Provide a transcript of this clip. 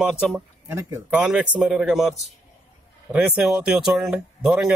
మార్చమ్మా, వెనక్కి. కాన్వెక్స్ మిర్రర్గా మార్చు. రేస్ ఏమవుతాయో చూడండి. దూరంగా.